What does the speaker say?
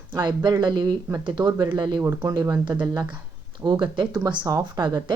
ಆ ಹೆಬ್ಬೆರಳಲ್ಲಿ ಮತ್ತು ತೋರ್ಬೆರಳಲ್ಲಿ ಒಡ್ಕೊಂಡಿರುವಂಥದ್ದೆಲ್ಲ ಹೋಗುತ್ತೆ, ತುಂಬ ಸಾಫ್ಟ್ ಆಗುತ್ತೆ.